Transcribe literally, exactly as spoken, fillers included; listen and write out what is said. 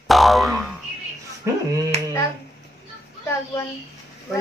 Hmm. Tag, tag one.